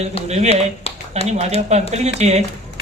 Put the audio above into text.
उलवी आहे आणि महादेवप्पा अंकलगीची आहे.